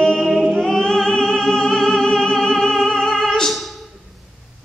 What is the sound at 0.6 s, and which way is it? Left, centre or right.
Music, centre.